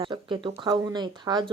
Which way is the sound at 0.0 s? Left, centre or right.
Centre.